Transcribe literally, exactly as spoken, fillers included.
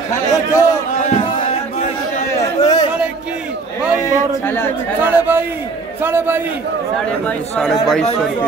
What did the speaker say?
साढ़े बाईस, साढ़े बाईस, साढ़े बाईस सौ रुपये।